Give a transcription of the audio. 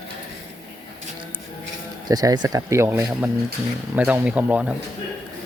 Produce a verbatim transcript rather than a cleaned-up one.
จะใช้สกัดตีออกเลยครับ มันไม่ต้องมีความร้อนครับ